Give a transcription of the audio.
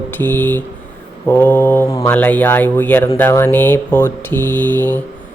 போற்றி. ஓம் மலையாய் உயர்ந்தவனே போற்றி.